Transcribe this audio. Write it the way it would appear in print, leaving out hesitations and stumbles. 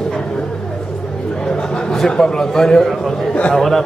Yo soy Pablo Antonio. Ahora.